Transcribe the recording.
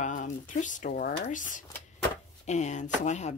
Thrift stores. And so I have